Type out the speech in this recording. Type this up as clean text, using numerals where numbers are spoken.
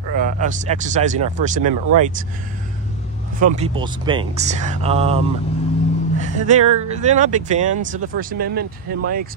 us exercising our First Amendment rights from people's banks. They're not big fans of the First Amendment, in my